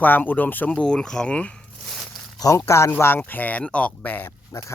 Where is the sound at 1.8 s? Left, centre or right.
Centre.